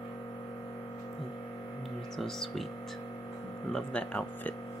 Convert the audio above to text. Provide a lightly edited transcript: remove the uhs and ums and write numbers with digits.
You're so sweet. Love that outfit.